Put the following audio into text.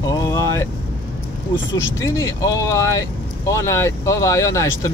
U suštini, onaj što